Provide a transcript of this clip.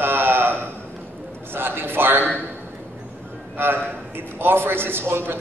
Sa ating farm. It offers its own protection.